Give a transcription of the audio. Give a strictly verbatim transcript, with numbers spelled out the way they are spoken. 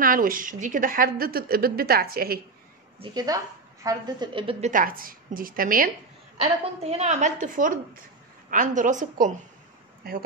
على الوش. دي كده حردة الإبط بتاعتي اهي، دي كده حردة الإبط بتاعتي دي، تمام. أنا كنت هنا عملت فرد عند راس الكم اهو.